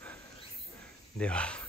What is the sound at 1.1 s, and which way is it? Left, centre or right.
Speech, centre.